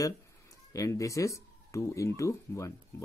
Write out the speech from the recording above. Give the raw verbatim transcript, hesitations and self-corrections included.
And this is two into one.